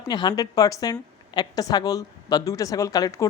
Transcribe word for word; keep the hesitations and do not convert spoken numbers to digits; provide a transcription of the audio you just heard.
আপনি hundred percent একটা ছাগল বা দুইটা ছাগল কালেক্ট।